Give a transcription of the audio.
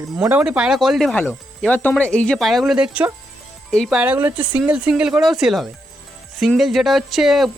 মোটামুটি পায়রা কোয়ালিটি ভালো। এবার তোমরা এই যে পায়রাগুলো দেখছো, এই পায়রাগুলো হচ্ছে সিঙ্গেল সিঙ্গেল করেও সেল হবে। সিঙ্গেল যেটা হচ্ছে।